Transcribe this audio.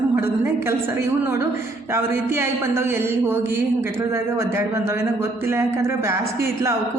ಮಾಡೋದನ್ನೇ ಕೆಲಸ ರೀ. ಇವು ನೋಡು ಯಾವ ರೀತಿಯಾಗಿ ಬಂದವು, ಎಲ್ಲಿ ಹೋಗಿ ಗಟ್ರದಾಗ ಒದ್ದಾಡಿ ಬಂದವು ಏನೋ ಗೊತ್ತಿಲ್ಲ. ಯಾಕಂದ್ರೆ ಬ್ಯಾಸ್ಗೆ ಐತ್ಲ, ಅವಕ್ಕೂ.